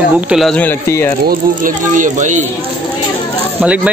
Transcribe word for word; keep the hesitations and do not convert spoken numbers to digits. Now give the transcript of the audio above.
भूख तो लाजमी लगती है यार, बहुत भूख लगी हुई है भाई। मलिक भाई।